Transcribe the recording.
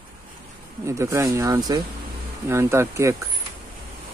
ये देख रहे हैं यहाँ से यहाँ तक केक।